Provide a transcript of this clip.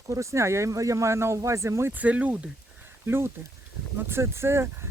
Русня. Я маю на увазі, ми це люди. Люди. Ну це.